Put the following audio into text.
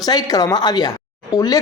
પ્રોત્સાહિત કરવામાં આવ્યા. ઉલ્લેખ.